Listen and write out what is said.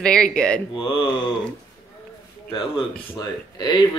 Very good. Whoa. That looks like